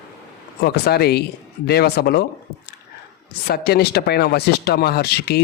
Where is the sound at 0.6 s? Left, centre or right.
Left.